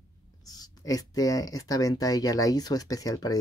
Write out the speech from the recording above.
Esta venta ella la hizo especial para